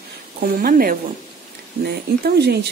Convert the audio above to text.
Como uma névoa, né? Então, gente,